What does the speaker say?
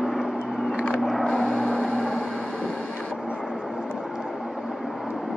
(no speech)